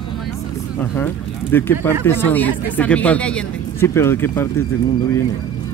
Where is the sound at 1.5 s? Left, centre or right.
Centre.